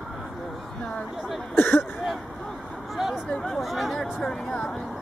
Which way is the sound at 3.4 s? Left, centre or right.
Centre.